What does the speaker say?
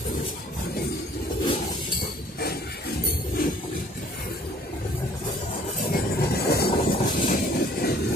(no speech)